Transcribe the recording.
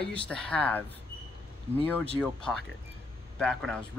I used to have Neo Geo Pocket back when I was